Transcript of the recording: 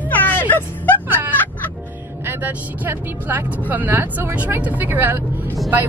Fat. And that she can't be plaqued promenade. So we're trying to figure out by